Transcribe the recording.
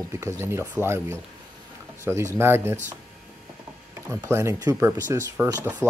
Because they need a flywheel. So these magnets, I'm planning two purposes. First, the